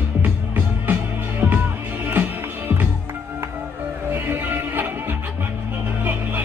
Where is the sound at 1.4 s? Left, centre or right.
Right.